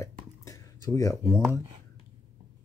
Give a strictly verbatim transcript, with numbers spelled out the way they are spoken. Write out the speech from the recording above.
So we got one,